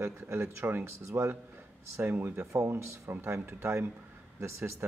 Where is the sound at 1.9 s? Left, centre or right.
Right.